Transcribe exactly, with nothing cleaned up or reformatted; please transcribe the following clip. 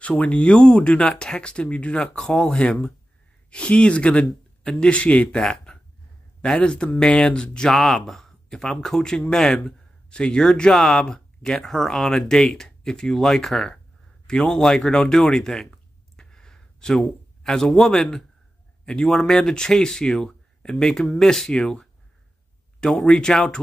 So when you do not text him, you do not call him, he's gonna initiate that. That is the man's job. If I'm coaching men, say your job, get her on a date if you like her. If you don't like her, don't do anything. So as a woman, and you want a man to chase you and make him miss you, don't reach out to